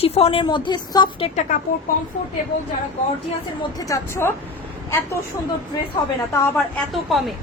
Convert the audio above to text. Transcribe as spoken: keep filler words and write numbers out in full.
শিফনের মধ্যে সফট একটা কাপড়, কমফোর্টেবল। যারা গর্জিয়াসের মধ্যে চাচ্ছ, এত সুন্দর ড্রেস হবে না, তাও আবার এত কমে।